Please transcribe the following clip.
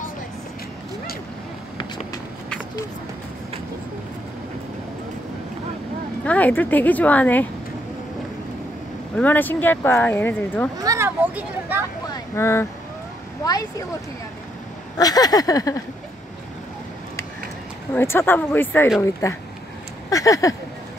아, 애들 되게 좋아하네. 얼마나 신기할 거야, 얘네들도. 엄마, 나 먹이 준다. 응. Why is he looking at me? 왜 쳐다보고 있어? 이러고 있다.